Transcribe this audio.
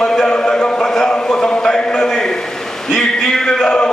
మధ్యాహ్నం దాకా ప్రచారం కోసం టైం ఉన్నది. ఈ టీవీ ద్వారా.